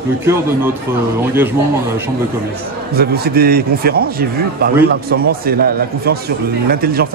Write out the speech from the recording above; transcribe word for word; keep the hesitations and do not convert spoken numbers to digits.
Le cœur de notre engagement à la Chambre de commerce. Vous avez aussi des conférences, j'ai vu. Par exemple, là, en ce moment, c'est la, la conférence sur l'intelligence.